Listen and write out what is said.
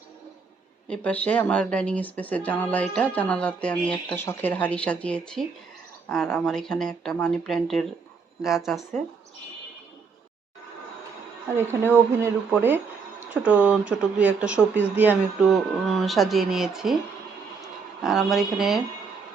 এই পাশে আমার ডাইনিং স্পেসের জানালা, এটা জানালাতে আমি একটা শখের হাঁড়ি সাজিয়েছি। আর আমার এখানে একটা মানি প্ল্যান্টের গাছ আছে। আর এখানে ওভেনের উপরে ছোট ছোট দুই একটা শোপিস দিয়ে আমি একটু সাজিয়ে নিয়েছি। আর আমার এখানে